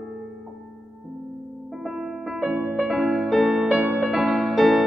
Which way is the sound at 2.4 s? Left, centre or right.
Right.